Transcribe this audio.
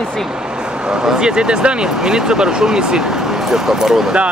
Сил. Ага. Здесь это здание, министр вооруженных сил. Министерство обороны. Да.